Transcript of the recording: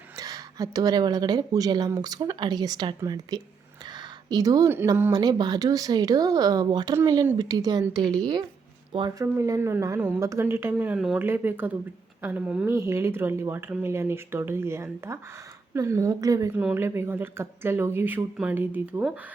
10:30 ಒಳಗಡೆ ಪೂಜೆ ಎಲ್ಲ ಮುಗಿಸ್ಕೊಂಡು ಅಡುಗೆ ಸ್ಟಾರ್ಟ್ ಮಾಡಿದ್ವಿ. ಇದು ನಮ್ಮ ಮನೆ ಬಾಜು side water melon ಬಿಟ್ಟಿದೆ ಅಂತೇಳಿ. ವಾಟರ್ ಮಿಲನ್ ನಾನು 9 ಗಂಟೆ ಟೈಮ್ಗೆ ನಾನು ನೋಡಲೇಬೇಕು ಅದು ಬಿಟ್ಟು. ನಮ್ಮ ಮಮ್ಮಿ ಹೇಳಿದರು ಅಲ್ಲಿ ವಾಟರ್ ಮಿಲನ್ ಎಷ್ಟು ದೊಡ್ಡದಿದೆ ಅಂತ. ನಾನು ಹೋಗ್ಲೇಬೇಕು, ನೋಡಲೇಬೇಕು ಅಂತೇಳಿ ಕತ್ತಲಲ್ಲಿ ಹೋಗಿ ಶೂಟ್ ಮಾಡಿದ್ದಿದ್ದು.